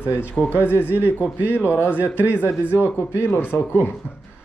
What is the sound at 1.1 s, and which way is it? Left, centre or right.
A man's voice, left.